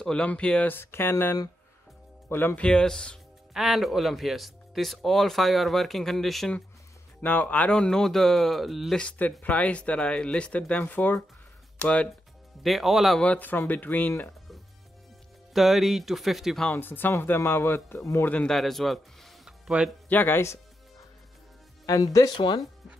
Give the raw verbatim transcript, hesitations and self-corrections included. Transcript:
Olympus, Canon, Olympus, and Olympus. This all five are working condition. Now I don't know the listed price that I listed them for, but they all are worth from between thirty to fifty pounds, and some of them are worth more than that as well. But yeah guys, and this one